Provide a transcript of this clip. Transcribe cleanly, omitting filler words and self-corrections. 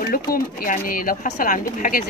لكم يعني لو حصل عندكم حاجة زي.